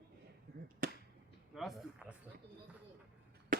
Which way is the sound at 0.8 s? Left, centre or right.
Right.